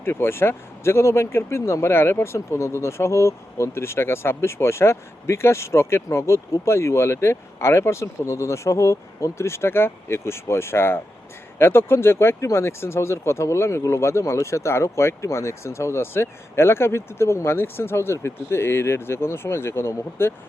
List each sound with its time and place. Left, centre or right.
0.0 s speech: left